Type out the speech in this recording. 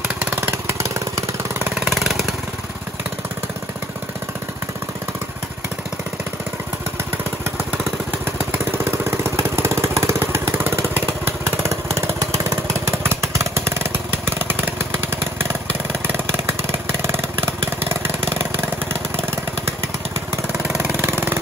(no speech)